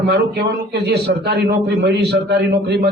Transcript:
મારું કહેવાનું કે જે સરકારી નોકરી મળી, સરકારી નોકરીમાં.